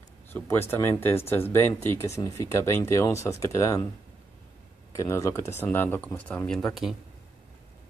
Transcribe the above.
Supuestamente esta es 20, que significa 20 onzas que te dan, que no es lo que te están dando como están viendo aquí.